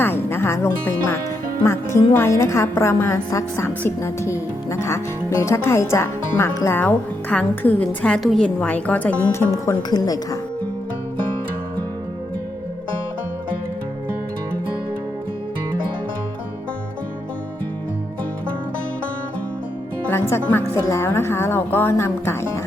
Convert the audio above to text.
ก่นะคะ ลงไปหมักทิ้งไว้นะคะ ประมาณสัก 30 นาทีนะคะ หรือถ้าใครจะหมักแล้วค้างคืนแช่ตู้เย็นไว้ก็จะยิ่งเข้มข้นขึ้นเลยค่ะ หลังจากหมักเสร็จแล้วนะคะ เราก็นำไก่นะ